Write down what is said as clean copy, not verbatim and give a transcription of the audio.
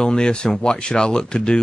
On this, and what should I look to do?